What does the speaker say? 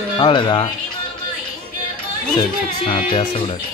அவ்வளோதான். சரி சரி, நான் பேசக்கூடாது.